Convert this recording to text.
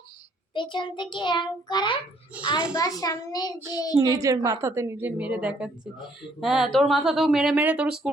পেছন থেকে এরম করা আর বা সামনে যে নিজের মাথাতে নিজে মেরে দেখাচ্ছে। হ্যাঁ, তোর মাথাতেও মেরে মেরে তোর স্কুল।